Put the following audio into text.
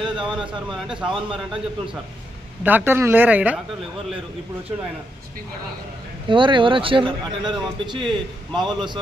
దవానా sir మరి అంటే సావన్ మరి అంటే అని చెప్తుండు సార్. డాక్టర్లు లేరా ఇక్కడ? డాక్టర్లు ఎవరు లేరు. ఇప్పుడు వచ్చిండు ఆయన. ఎవరు వచ్చారు? అటెండర్ పంపించి మా వాళ్ళు వస్తారు.